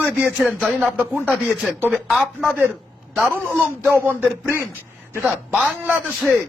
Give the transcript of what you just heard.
দিয়েছিলেন, জানি না আপনারা কোনটা দিয়েছেন, তবে আপনাদের দারুল উলুম দেওবন্দের প্রিন্ট যেটা বাংলাদেশে।